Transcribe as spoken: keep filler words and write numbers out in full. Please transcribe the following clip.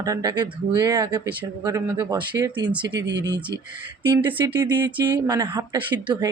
মাটনটাকে ধুয়ে আগে প্রেশার কুকারের মধ্যে বসিয়ে তিন সিটি দিয়ে নিয়েছি। তিনটে সিটি দিয়েছি, মানে হাফটা সিদ্ধ হয়ে।